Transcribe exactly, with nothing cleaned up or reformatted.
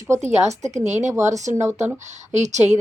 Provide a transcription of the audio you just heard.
చచ్చిపోతే ఈ ఆస్తికి నేనే వారసుడిని అవుతాను. ఈ చైర్.